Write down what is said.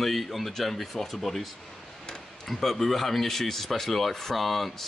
On the Jenvey throttle bodies, but we were having issues, especially like France